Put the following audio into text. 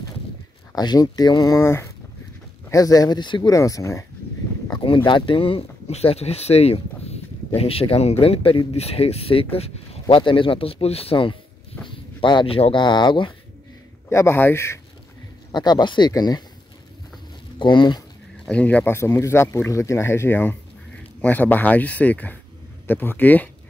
A gente ter uma reserva de segurança, né? A comunidade tem um certo receio de a gente chegar num grande período de secas ou até mesmo a transposição, parar de jogar água e a barragem acabar seca, né? Como a gente já passou muitos apuros aqui na região com essa barragem seca. Até porque